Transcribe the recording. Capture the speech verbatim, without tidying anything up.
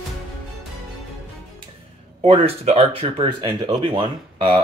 Orders to the ARC Troopers and to Obi-Wan. Uh,